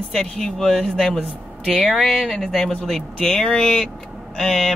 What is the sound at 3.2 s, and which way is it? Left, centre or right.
Speech, centre.